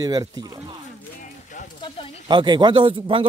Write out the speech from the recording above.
Divertido. Ok, ¿cuántos van?